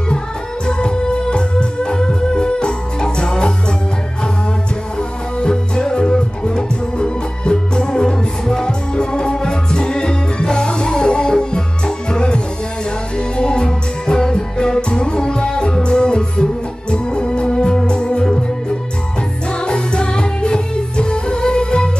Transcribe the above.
Sampai ajal menjemputku, ku selalu mencintamu, menyayangimu, engkau tulang rusukku. Sampai di surga.